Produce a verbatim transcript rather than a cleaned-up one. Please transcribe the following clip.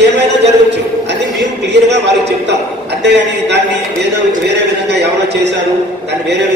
ఏమైనా జరగచ్చు, అది మేము క్లియర్గా వాళ్ళకి చెప్తాం. అంతేగాని దాన్ని వేరే వేరే విధంగా ఎవరో చేశారు, దాన్ని వేరే.